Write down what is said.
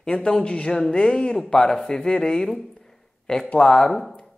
Então, de janeiro para fevereiro, é claro,